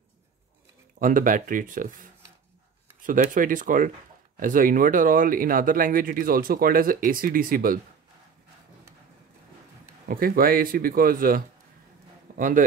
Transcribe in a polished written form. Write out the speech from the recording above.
on the battery itself. So that's why it is called as an inverter, or in other language it is also called as a ACDC bulb. Okay, why AC? Because on the